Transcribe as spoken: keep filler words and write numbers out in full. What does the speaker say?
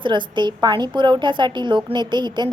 रस्ते, पाणी पुरवठ्यासाठी लोकनेते हितेंद्र.